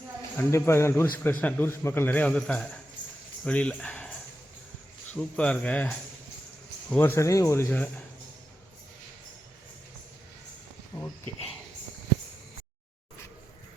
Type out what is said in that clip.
கண்டிப்பாக இதெல்லாம் tourist place தான். டூரிஸ்ட் மக்கள் நிறையா வந்திருக்காங்க வெளியில். சூப்பராக இருக்க. ஒவ்வொரு சிலையும் ஒரு சிலை. ஓகே.